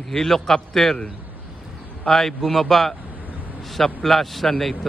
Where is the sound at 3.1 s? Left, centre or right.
Right.